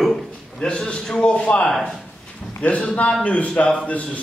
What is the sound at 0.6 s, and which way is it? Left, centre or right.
A man's voice, centre.